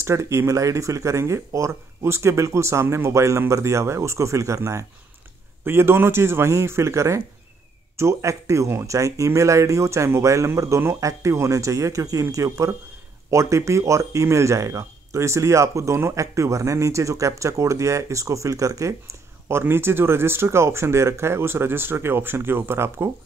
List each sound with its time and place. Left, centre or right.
0.0 s speech: right
5.6 s speech: right
19.6 s speech: right